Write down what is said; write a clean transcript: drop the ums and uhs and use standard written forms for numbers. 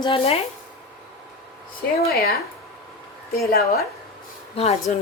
झालंय, शेवया तेलावर भाजून.